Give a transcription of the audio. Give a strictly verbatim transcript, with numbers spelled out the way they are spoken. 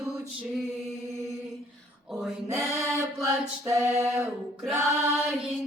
Ой, не плачте, українці.